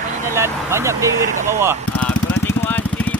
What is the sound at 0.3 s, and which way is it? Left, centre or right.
Speech, centre.